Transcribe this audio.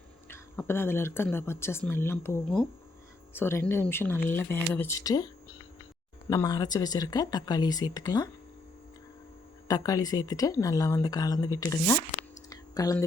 அப்போ தான் அதில் இருக்க அந்த பச்சை ஸ்மெல்லாம் போகும். ஸோ 2 நிமிஷம் நல்லா வேக வச்சுட்டு நம்ம அரைச்சி வச்சுருக்க தக்காளியை சேர்த்துக்கலாம். தக்காளி சேர்த்துட்டு நல்லா வந்து கலந்து விட்டுடுங்க. கலந்து.